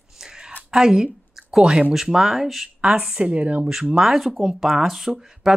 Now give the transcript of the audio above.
Aí, corremos mais, aceleramos mais o compasso para